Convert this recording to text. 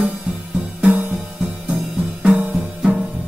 (no speech)